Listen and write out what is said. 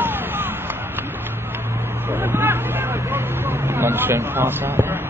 Lunch don't pass out.